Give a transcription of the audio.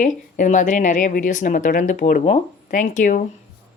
இது மாதிரி நிறைய வீடியோஸ் நம்ம தொடர்ந்து போடுவோம். Thank you.